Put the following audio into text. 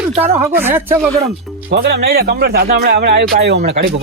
તારો હગો રહે જ છે વગડમ. પ્રોગ્રામ નહીં રે, કમ્પ્લીટ સાધન હમણાં હમણાં આવ્યું આવ્યું હમણાં ઘડીક.